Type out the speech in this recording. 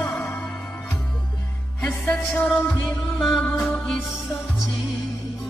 햇살처럼 빛나고 있었지.